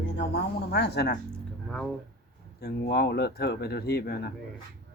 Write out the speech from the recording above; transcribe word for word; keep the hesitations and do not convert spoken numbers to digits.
เราเมานะมาซะนะ ก็เมา จึงเว้าเลอะเทอะไปทั่วที่ไปนะ แม่